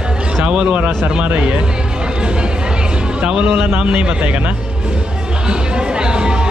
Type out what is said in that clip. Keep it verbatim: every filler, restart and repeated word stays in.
चावल वाला शर्मा रही है। चावल वाला नाम नहीं बताएगा ना?